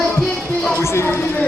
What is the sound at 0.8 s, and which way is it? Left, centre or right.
Speech, left.